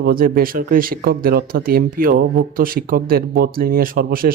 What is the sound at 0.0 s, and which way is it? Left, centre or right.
A man's voice, right.